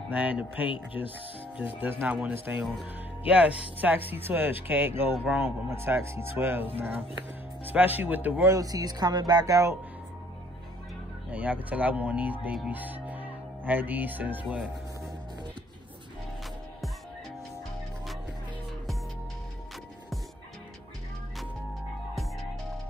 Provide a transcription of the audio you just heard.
Man, the paint just does not want to stay on. Yes, Taxi 12 can't go wrong with my Taxi 12 now. Especially with the royalties coming back out. Yeah, y'all can tell I want these babies. I had these since what?